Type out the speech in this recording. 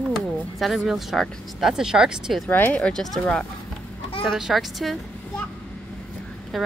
Ooh, is that a real shark? That's a shark's tooth, right? Or just a rock? Is that a shark's tooth? Yeah.